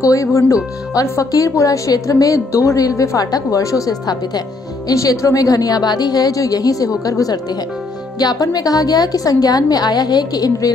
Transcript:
कोई भुंडू और फकीरपुरा क्षेत्र में 2 रेलवे फाटक वर्षों से स्थापित है। इन क्षेत्रों में घनी आबादी है जो यहीं से होकर गुजरते हैं। ज्ञापन में कहा गया कि संज्ञान में आया है कि इन रेल